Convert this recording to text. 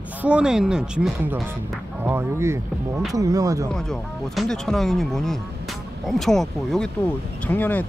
수원에 있는 진미통닭 왔습니다. 아, 여기 뭐 엄청 유명하죠. 뭐 3대 천왕이니 뭐니 엄청 왔고, 여기 또 작년에.